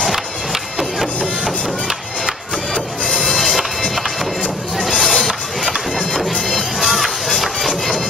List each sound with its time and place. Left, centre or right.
0.1 s printer: centre
3.3 s music: centre
4.8 s music: centre
6.8 s music: centre